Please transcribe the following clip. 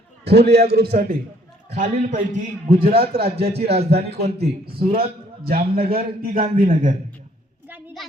फुल या ग्रुपसाठी, खालीलपैकी गुजरात राज्याची राजधानी कोणती? सुरत, जामनगर की गांधीनगर?